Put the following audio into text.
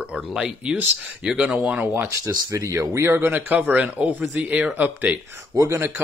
Or light use, you're going to want to watch this video. We are going to cover an over-the-air update. We're going to